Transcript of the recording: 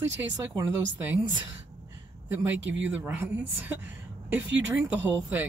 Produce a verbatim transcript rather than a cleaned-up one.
It tastes like one of those things that might give you the runs if you drink the whole thing.